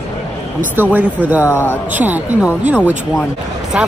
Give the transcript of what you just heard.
I'm still waiting for the chant, you know which one.